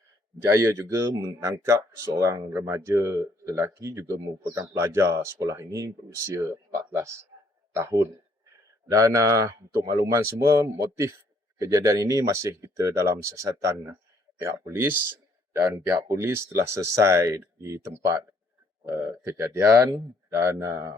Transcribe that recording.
Berjaya juga menangkap seorang remaja lelaki juga merupakan pelajar sekolah ini berusia 14 tahun. Dan untuk makluman semua, motif kejadian ini masih kita dalam siasatan pihak polis dan pihak polis telah selesai di tempat kejadian dan